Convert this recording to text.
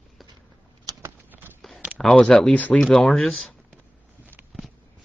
I always at least leave the oranges.